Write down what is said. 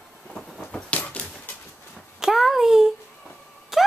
Callie!